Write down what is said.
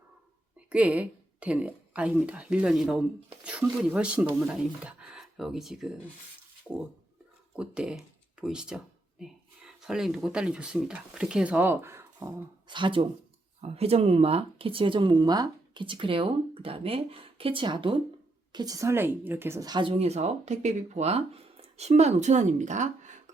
꽤 된 아이입니다. 1년이 너무 충분히 훨씬 넘은 아이입니다. 여기 지금 꽃대 보이시죠? 네. 설레임도 꽃달림 좋습니다. 그렇게 해서 4종 회전목마, 캐치 회전목마, 캐치 크레용, 그 다음에 캐치 아돈, 캐치 설레임 이렇게 해서 4종에서 택배비 포함 105,000원입니다.